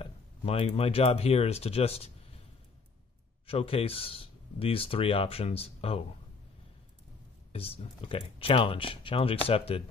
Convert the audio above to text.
My job here is to just showcase these three options. Oh, okay. Challenge accepted.